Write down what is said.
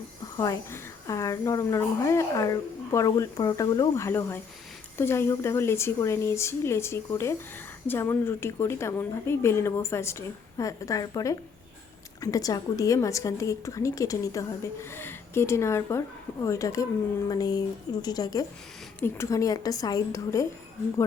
হয় আর নরম নরম হয়, আর পরোটাগুলোও ভালো হয়। তো যাই হোক, দেখো লেচি করে নিয়েছি। লেচি করে যেমন রুটি করি তেমনভাবেই বেলে নেবো ফার্স্টে। তারপরে একটা চাকু দিয়ে মাঝখান থেকে একটুখানি কেটে নিতে হবে। কেটে নেওয়ার পর ওইটাকে মানে রুটিটাকে একটুখানি একটা সাইড ধরে।